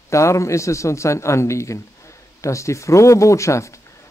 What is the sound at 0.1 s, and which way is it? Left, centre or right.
Speech, left.